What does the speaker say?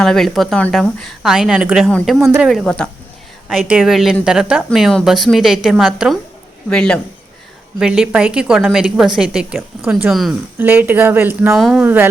అలా వెళ్ళిపోతూ ఉంటాము. ఆయన అనుగ్రహం ఉంటే ముందర వెళ్ళిపోతాం. అయితే వెళ్ళిన తర్వాత మేము బస్సు మీద అయితే మాత్రం వెళ్ళాం. వెళ్ళి పైకి కొండ మీదకి బస్సు అయితే ఎక్కాం. కొంచెం లేటుగా వెళ్తున్నాము.